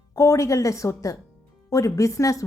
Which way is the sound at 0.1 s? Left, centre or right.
Left.